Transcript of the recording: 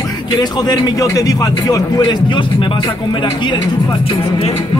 Quieres joderme y yo te digo adiós. Tú eres Dios, me vas a comer aquí el chupa chups, ¿eh?